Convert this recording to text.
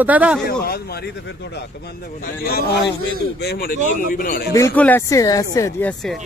होता था। आवाज मारी तो फिर थोड़ा हक बनता है। बारिश में, धूप में हमारे लिए मूवी बना रहे हैं। बिल्कुल ऐसे है, ऐसे है जी, ऐसे है।